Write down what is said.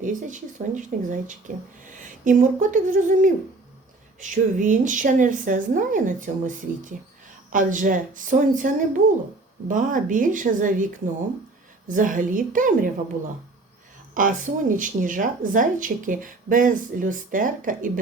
Тисячі сонячних зайчиків. І Муркотик зрозумів, що він ще не все знає на цьому світі, адже сонця не було, ба більше, за вікном взагалі темрява була. А сонячні зайчики без люстерка і без